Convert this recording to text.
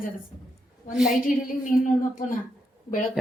ಒಂದು ಲೈಟ್ ಹಿಡೀಲಿ ನೀನು ನೋಡಪ್ಪನ ಬೆಳಕು.